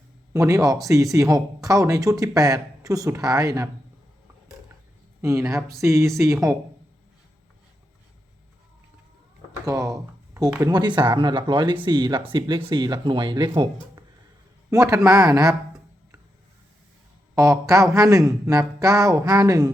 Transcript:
งวดนี้ออก 446 เข้าในชุดที่ 8 ชุดสุดท้ายนะครับ นี่นะครับ 446 ก็ถูกเป็นงวดที่ 3นะหลักร้อยเลข 4 หลัก 10 เลข 4 หลักหน่วยเลข 6 งวดถัดมานะครับ ออก 951 นะครับ 951